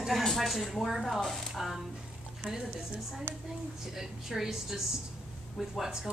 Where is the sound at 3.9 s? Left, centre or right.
Centre.